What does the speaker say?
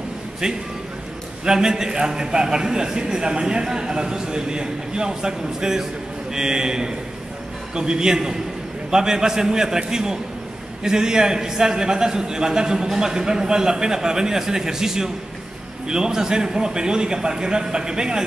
¿Sí? Realmente, a partir de las 7 de la mañana a las 12 del día. Aquí vamos a estar con ustedes conviviendo. Va a ser muy atractivo. Ese día quizás levantarse un poco más temprano vale la pena para venir a hacer ejercicio. Y lo vamos a hacer en forma periódica para que vengan a